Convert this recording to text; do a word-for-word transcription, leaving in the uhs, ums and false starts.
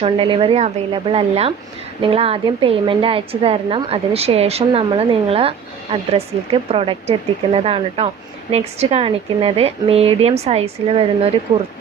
On delivery available അല്ല. നിങ്ങൾ ആദ്യം പേയ്മെൻറ്റ് അയച്ചു തരണം. അതിന് ശേഷം നമ്മൾ നിങ്ങളെ അഡ്രസ്സിലേക്ക് പ്രൊഡക്റ്റ് എത്തിക്കുന്നതാണ് കേട്ടോ. നെക്സ്റ്റ് കാണിക്കുന്നത് മീഡിയം സൈസിൽ വരുന്ന ഒരു കുർത്തി.